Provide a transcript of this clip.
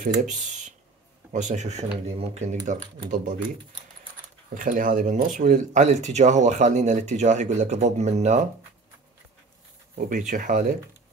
فيليبس، وهسه نشوف شنو اللي ممكن نقدر نضبه بيه. نخلي هذه بالنص، وعلى الاتجاه هو خالينا الاتجاه، يقول لك ضب منا وبهيجي حالة.